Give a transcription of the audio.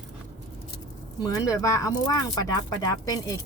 เหมือนแบบว่าเอามาวางประดับประดับเป็นเอก